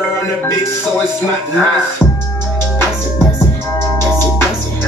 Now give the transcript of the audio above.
On the beat, so it's not nice. That's it, that's it, that's it, that's it.